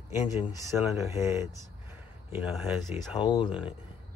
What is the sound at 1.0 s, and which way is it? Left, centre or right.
Speech, centre.